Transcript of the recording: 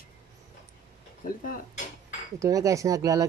Salita. Ito na guys, naglalag.